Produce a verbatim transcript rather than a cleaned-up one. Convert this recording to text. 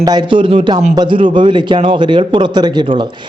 രണ്ടായിരത്തി ഒരുന്നൂറ്റി അമ്പത് രൂപ വിലയ്ക്കാണ് ഓഹരികൾ പുറത്തിറക്കിയിട്ടുള്ളത്.